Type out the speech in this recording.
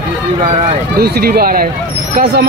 दूसरी बार आए। दूसरी बार आए। का सामान?